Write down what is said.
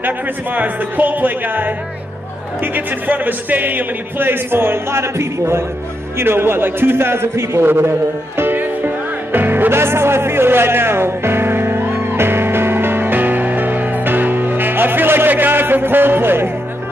Not Chris Mars, the Coldplay guy. He gets in front of a stadium and he plays for a lot of people, like, you know what, like 2,000 people or whatever. Well, that's how I feel right now. I feel like that guy from Coldplay.